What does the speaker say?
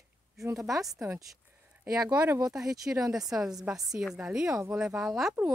Junta bastante. E agora eu vou estar retirando essas bacias dali, ó. Vou levar lá pro